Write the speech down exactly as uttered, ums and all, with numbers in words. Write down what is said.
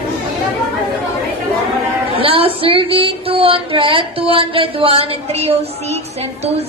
Now serving two hundred, two hundred one, and three oh six, and two.